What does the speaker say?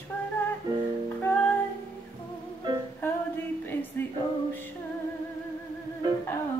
But I cry, oh, how deep is the ocean? How